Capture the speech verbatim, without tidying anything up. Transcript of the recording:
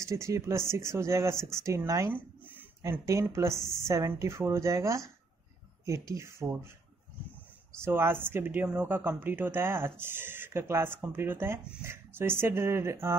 Sixty three plus six हो जाएगा sixty nine and ten plus seventy four हो जाएगा एटी फोर। सो आज के वीडियो हम लोगों का कंप्लीट होता है, आज का क्लास कंप्लीट होता है। सो, इससे।